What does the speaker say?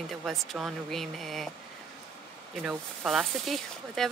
There was John Green, you know, fallacy, whatever.